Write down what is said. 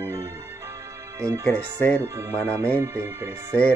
en crecer humanamente, en crecer.